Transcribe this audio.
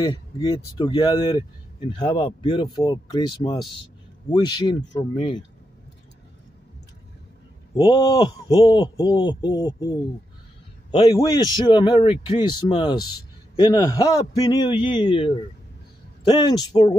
Gets together and have a beautiful Christmas wishing from me. Oh, ho, ho, ho, ho. I wish you a Merry Christmas and a Happy New Year. Thanks for